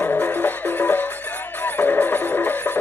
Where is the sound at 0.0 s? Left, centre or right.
Left.